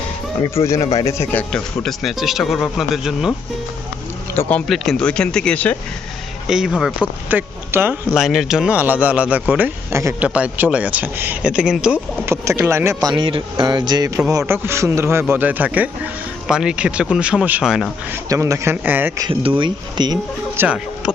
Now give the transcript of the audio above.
আমি প্রয়োজনে বাইরে থেকে একটা ফুটেজ নেওয়ার চেষ্টা করবো আপনাদের জন্য। তো কমপ্লিট কিন্তু ওইখান থেকে এসে এইভাবে প্রত্যেকটা লাইনের জন্য আলাদা আলাদা করে এক একটা পাইপ চলে গেছে। এতে কিন্তু প্রত্যেকটা লাইনে পানির যে প্রবাহটা খুব সুন্দরভাবে বজায় থাকে, পানির ক্ষেত্রে কোনো সমস্যা হয় না। যেমন দেখেন 1 2 3 4।